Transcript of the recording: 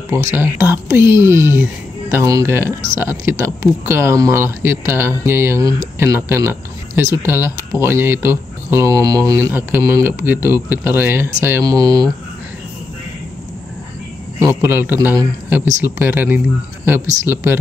Puasa, tapi tahu nggak, saat kita buka malah kita yang enak-enak. Ya sudahlah, pokoknya itu. Kalau ngomongin agama nggak begitu pintar ya. Saya mau ngobrol tentang habis lebaran ini. Habis lebaran.